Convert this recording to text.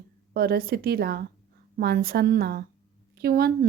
परिस्थितीला, माणसांना किंवा.